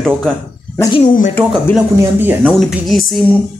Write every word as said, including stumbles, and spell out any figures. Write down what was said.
Toka. Lakini wewe umetoka bila kuniambia na unipigii simu.